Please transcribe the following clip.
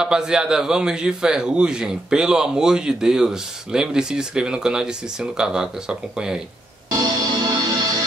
Rapaziada, vamos de Ferrugem, pelo amor de Deus. Lembre-se de inscrever no canal de Cicinho do Cavaco, é só acompanhar aí.